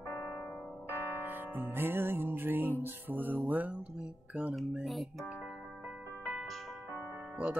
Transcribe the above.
A million dreams for the world we're gonna make. Well done.